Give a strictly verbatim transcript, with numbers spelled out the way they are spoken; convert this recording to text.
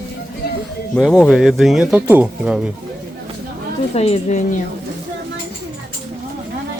Bo ja mówię, jedynie to tu, Gabi. Tutaj jedynie.